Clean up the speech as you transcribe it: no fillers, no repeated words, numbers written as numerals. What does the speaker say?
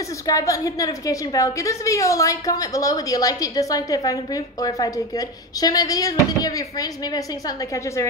Subscribe button, hit the notification bell, give this video a like, comment below whether you liked it, disliked it, if I can improve, or if I did good. Share my videos with any of your friends. Maybe I sing something that catches their